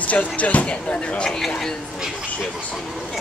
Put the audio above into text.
Joe's getting Weather changes. She hasn't seen.